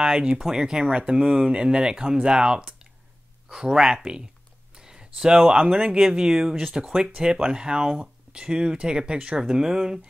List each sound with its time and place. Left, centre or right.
0.0 s speech: centre